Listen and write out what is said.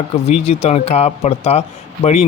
વીજ તણખા પડતા બળી.